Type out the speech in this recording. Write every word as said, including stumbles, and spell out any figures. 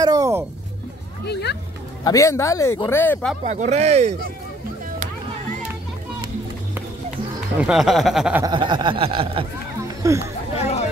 Está bien, dale, corre, papá, corre.